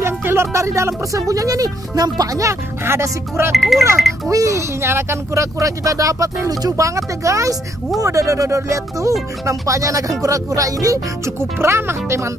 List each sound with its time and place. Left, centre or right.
0.0 s speech: right
2.3 s speech: right
3.5 s speech: centre
4.3 s speech: right
11.3 s speech: right